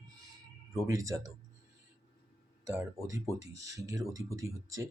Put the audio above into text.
রবির জাতক, তার অধিপতি সিংহের অধিপতি হচ্ছে।